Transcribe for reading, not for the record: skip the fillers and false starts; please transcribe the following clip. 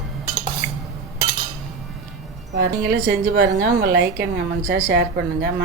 நீங்களும் செஞ்சு பாருங்கள். உங்கள் லைக் அண்ட் கமெண்ட்ஸாக ஷேர் பண்ணுங்கள்.